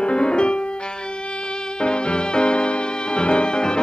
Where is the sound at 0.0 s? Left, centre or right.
Left.